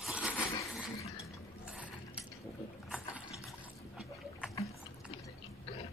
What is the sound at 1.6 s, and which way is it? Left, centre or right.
Mechanisms, centre.